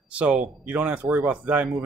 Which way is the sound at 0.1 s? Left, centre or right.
Centre.